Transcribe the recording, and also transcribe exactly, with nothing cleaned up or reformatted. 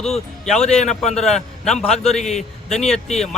ಯಾವುದೇ ಏನಪ್ಪ ಅಂದ್ರೆ ನಮ್ಮ ಭಾಗದವರಿಗೆ ದನಿ ಎತ್ತಿ.